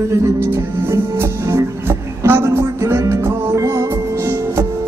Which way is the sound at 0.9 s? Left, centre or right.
Right.